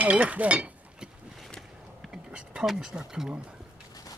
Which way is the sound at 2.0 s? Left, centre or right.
Centre.